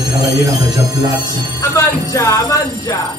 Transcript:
Travailler dans un job plate. Amanja, amanja.